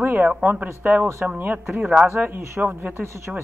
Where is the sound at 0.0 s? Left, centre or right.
Right.